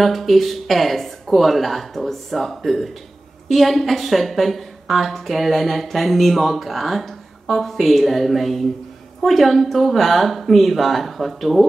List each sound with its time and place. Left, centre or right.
0.0 s a woman's voice: centre